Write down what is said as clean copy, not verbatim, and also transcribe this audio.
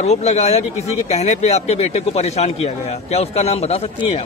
आरोप लगाया कि किसी के कहने पे आपके बेटे को परेशान किया गया, क्या उसका नाम बता सकती हैं आप?